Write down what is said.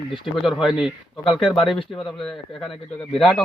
দৃষ্টিগোচর হয়নি। তো কালকের ভারী বৃষ্টিপাতের ফলে এখানে কিন্তু একটা বিরাট।